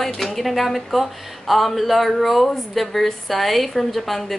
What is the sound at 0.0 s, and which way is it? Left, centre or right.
A woman's voice, centre.